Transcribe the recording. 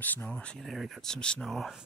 Snow. See there, I got some snow.